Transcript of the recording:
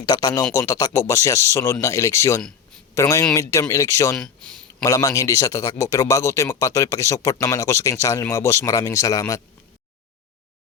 Nagtatanong kung tatakbo ba siya sa sunod na eleksyon. Pero ngayong midterm election, malamang hindi siya tatakbo. Pero bago tayo magpatuloy, pakisupport naman ako sa aking channel, mga boss. Maraming salamat.